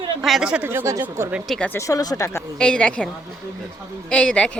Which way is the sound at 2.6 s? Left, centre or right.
Centre.